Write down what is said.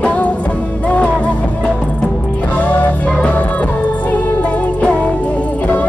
เขาทำได้ ที่ไม่เคยมี